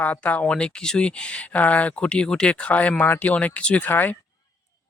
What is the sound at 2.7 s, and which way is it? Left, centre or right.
Speech, left.